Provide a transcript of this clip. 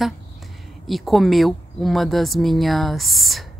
E comeu uma das minhas.